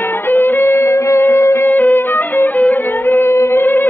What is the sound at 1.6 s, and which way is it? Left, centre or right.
Music, left.